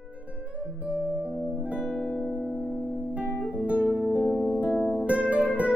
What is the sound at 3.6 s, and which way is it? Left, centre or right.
Music, right.